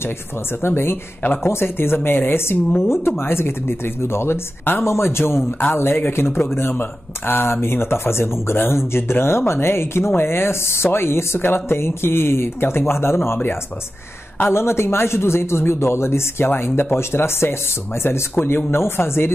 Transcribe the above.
A infância também. Ela com certeza merece muito mais do que 33 mil dólares. A Mama June alega que no programa a menina tá fazendo um grande drama, né? E que não é só isso que ela tem guardado, não, abre aspas. A Lana tem mais de 200 mil dólares que ela ainda pode ter acesso, mas ela escolheu não fazer.